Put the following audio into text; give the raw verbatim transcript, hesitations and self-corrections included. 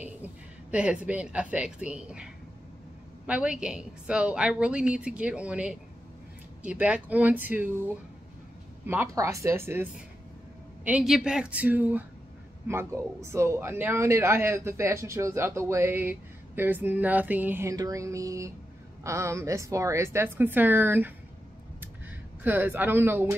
That has been affecting my weight gain. So I really need to get on it, get back onto my processes, and get back to my goals. So now that I have the fashion shows out the way, there's nothing hindering me um, as far as that's concerned, because I don't know when.